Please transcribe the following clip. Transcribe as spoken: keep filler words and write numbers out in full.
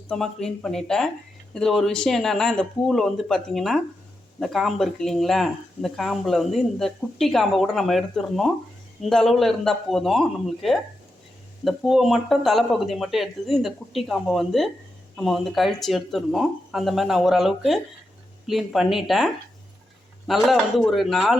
சுத்தமாக க்ளீன் பண்ணிட்டேன். இதில் ஒரு விஷயம் என்னென்னா, இந்த பூவில் வந்து பார்த்திங்கன்னா இந்த காம்பு இருக்கு இல்லைங்களா, இந்த காம்பில் வந்து இந்த குட்டி காம்பை கூட நம்ம எடுத்துடணும். இந்த அளவில் இருந்தால் போதும் நம்மளுக்கு. இந்த பூவை மட்டும் தலைப்பகுதியை மட்டும் எடுத்தது இந்த குட்டி காம்பை வந்து நம்ம வந்து கழித்து எடுத்துடணும். அந்த மாதிரி நான் ஓரளவுக்கு க்ளீன் பண்ணிட்டேன். நல்லா வந்து ஒரு நாலு.